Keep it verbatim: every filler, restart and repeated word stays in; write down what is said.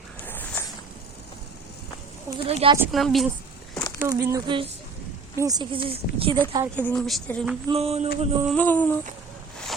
O sırada gerçekten bin, yıl bin dokuz yüz bin sekiz yüz ikide terk edilmiştir. No no no no no.